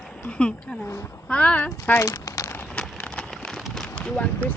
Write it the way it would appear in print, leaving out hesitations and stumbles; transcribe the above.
Hi. Hi. You want